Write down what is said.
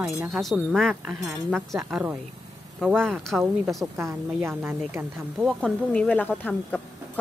อยนะคะ ส่วนมากอาหารมักจะอร่อย เพราะว่าเขามีประสบการณ์มายาวนานในการทำเพราะว่าคนพวกนี้เวลาเขาทำกับ